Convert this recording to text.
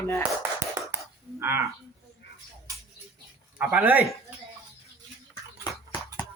นะ เอาไปเลย